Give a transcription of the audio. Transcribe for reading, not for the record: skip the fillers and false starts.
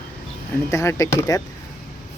आणि 10% त्यात.